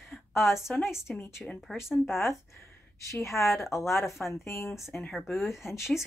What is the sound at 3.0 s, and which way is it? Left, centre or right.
A woman's voice, left.